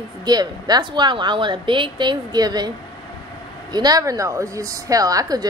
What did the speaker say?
Thanksgiving. That's why I want a big Thanksgiving. You never know. It's just hell. I could just.